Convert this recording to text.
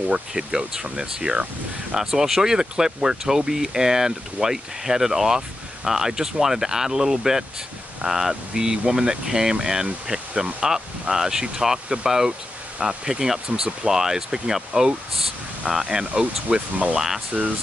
4 kid goats from this year. So I'll show you the clip where Toby and Dwight headed off. I just wanted to add a little bit. The woman that came and picked them up, she talked about picking up some supplies, picking up oats and oats with molasses.